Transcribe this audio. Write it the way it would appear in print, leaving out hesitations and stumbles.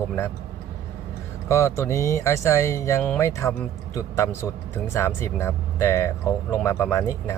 มนะครับ ก็ตัวนี้ RSI ยังไม่ทำจุดต่ำสุดถึง 30 นะครับ แต่เขาลงมาประมาณนี้นะครับ